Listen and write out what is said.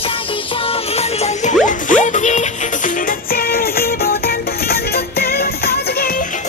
자기 전 먼저 연락해보기. 수다 찌르기보단 먼저 들어봐주기.